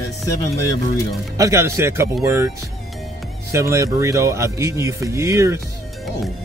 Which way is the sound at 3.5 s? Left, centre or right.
Centre.